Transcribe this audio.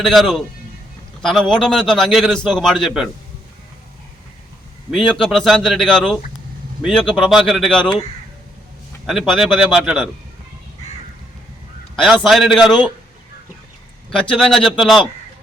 రెడ్డి గారు తన ఓటమిని తను అంగీకరిస్తూ ఒక మాట చెప్పాడు. మీ యొక్క ప్రశాంత్ రెడ్డి గారు, మీ యొక్క ప్రభాకర్ రెడ్డి గారు అని పదే పదే మాట్లాడారు. అయా సాయిరెడ్డి గారు, ఖచ్చితంగా చెప్తున్నాం.